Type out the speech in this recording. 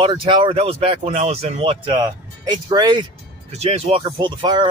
Water tower. That was back when I was in, what, 8th grade? Because James Walker pulled the fire.